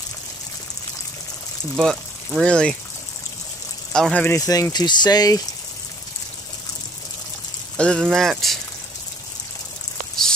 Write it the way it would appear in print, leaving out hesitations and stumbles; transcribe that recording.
But really, I don't have anything to say other than that.